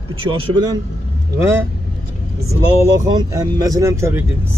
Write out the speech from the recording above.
3 yoshi bilan va Zilolaxon ammasini ham tabriklaymiz.